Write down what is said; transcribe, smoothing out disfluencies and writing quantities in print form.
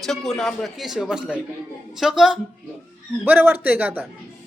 छकून आपला केशव बसलाय. छको, बरं वाटतंय का आता?